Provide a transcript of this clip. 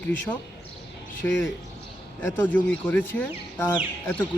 কৃষক, সে এত জমি করেছে, তার এত।